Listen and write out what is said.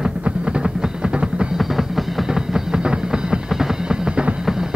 (no speech)